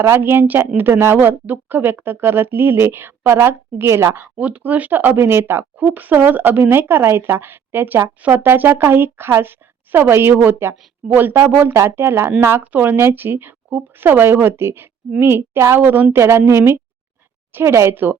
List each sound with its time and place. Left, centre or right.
0.0 s speech: right
4.4 s speech: centre; by 15.8 s right
15.8 s a woman's voice: right